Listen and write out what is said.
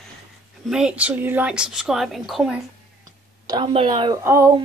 Make sure you like, subscribe and comment down below. Oh.